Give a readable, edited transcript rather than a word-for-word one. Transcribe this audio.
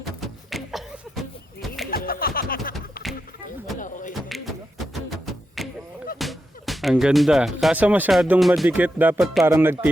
Ang ganda. Kaso masyadong madikit, dapat parang nagti.